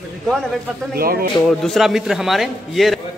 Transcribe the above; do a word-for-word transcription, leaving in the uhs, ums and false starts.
कौन है भाई पता नहीं। तो दूसरा मित्र हमारे ये।